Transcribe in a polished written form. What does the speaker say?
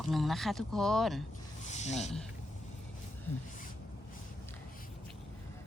หนึ่งนะคะทุกคน นี่